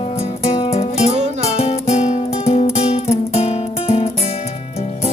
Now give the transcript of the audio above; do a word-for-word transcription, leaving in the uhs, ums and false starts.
(no speech)